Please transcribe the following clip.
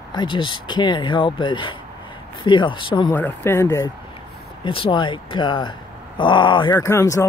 I just can't help but feel somewhat offended. It's like, oh, here comes the